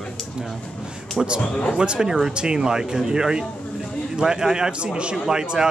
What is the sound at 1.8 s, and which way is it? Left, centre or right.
Speech, right.